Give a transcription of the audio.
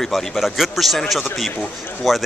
Everybody, but a good percentage of the people who are